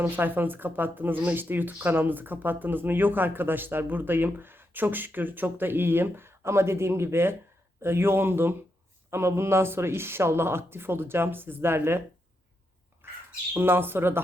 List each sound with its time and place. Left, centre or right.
0.0 s speech: right
13.0 s bird: right
13.5 s speech: right